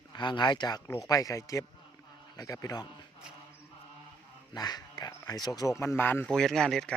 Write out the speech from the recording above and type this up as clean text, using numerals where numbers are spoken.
ห่างหายจากโรคภัยไข้เจ็บ นะครับพี่น้อง นะก็ให้โศกๆมันๆผู้เฮ็ดงานเฮ็ดการ